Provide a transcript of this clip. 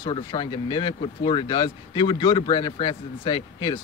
Sort of trying to mimic what Florida does, they would go to Brandone Francis and say, hey, does